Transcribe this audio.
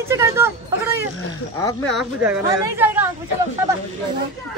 नीचे कर दो, पकड़ो ये। आँख में जाएगा ना। हाँ, नहीं जाएगा आँख में, चलो शाबाश।